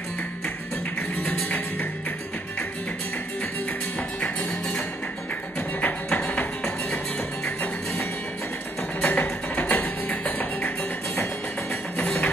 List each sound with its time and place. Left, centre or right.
1.1 s music: left
6.0 s music: left
9.0 s music: left
12.0 s music: left